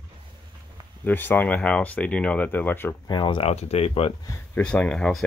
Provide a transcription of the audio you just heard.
They're selling the house. They do know that the electrical panel is out to date, but they're selling the house.